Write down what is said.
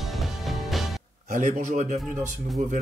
Allez, bonjour et bienvenue dans ce nouveau.